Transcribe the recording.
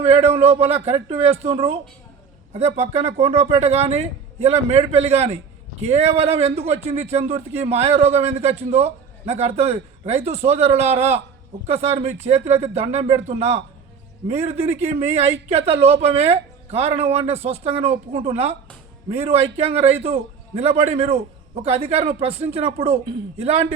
వేయడం లోపల కరెక్ట్ వేస్తుండ్రు. అదే పక్కన కోనరావుపేట కానీ ఇలా మేడిపల్లి కానీ కేవలం ఎందుకు వచ్చింది చందుర్తికి మాయరోగం ఎందుకు వచ్చిందో నాకు అర్థం. రైతు సోదరులారా, ఒక్కసారి మీ చేతులైతే దండం పెడుతున్నా, మీరు దీనికి మీ ఐక్యత లోపమే కారణం అని స్పష్టంగానే ఒప్పుకుంటున్నా. మీరు ఐక్యంగా రైతు నిలబడి మీరు ఒక అధికారిని ప్రశ్నించినప్పుడు ఇలాంటి.